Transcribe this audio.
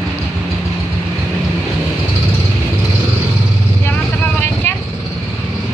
Jangan terlalu encer.